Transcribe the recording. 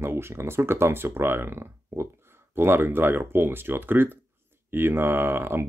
Наушников, насколько там все правильно. Вот планарный драйвер полностью открыт, и на